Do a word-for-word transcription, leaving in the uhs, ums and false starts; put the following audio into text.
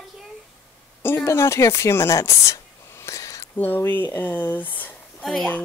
We've been out here a few minutes. Loey is playing. Oh, yeah.